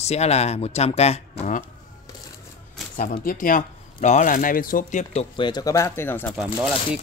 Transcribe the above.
Sẽ là 100k. Đó. Sản phẩm tiếp theo đó là nay bên shop tiếp tục về cho các bác cái dòng sản phẩm đó là cái.